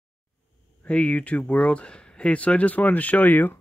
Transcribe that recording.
Hey YouTube world. Hey, so I just wanted to show you.